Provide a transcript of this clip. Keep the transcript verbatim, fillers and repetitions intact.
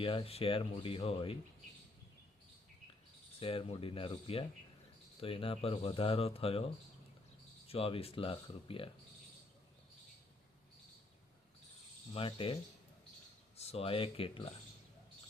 Share મૂડી હોય, share મૂડીના રૂપિયા, તો એના પર વધારો થયો ચોવીસ લાખ રૂપિયા. માટે સોએ કેટલા?